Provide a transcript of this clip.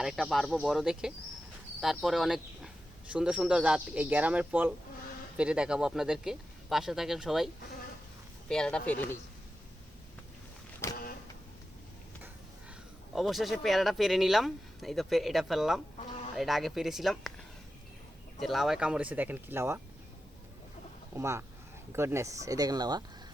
আরেকটা পারবো বড় দেখে। তারপরে অনেক সুন্দর সুন্দর জাত এই গ্রামের ফল পেরে দেখাবো আপনাদেরকে। পাশে থাকেন সবাই। পেয়ারাটা পেরে নিই। অবশেষে পেয়ারাটা পেরে নিলাম। এই তো এটা ফেললাম, আর এটা আগে পেরেছিলাম। যে লাওয়ায় কামড়েছে, দেখেন কি লাওয়া। ওমা গুডনেস, এই দেখেন লাওয়া।